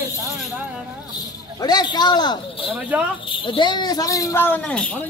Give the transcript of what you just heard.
அப்படியே காவலா தெய்வீக சபையின் வந்தேன்.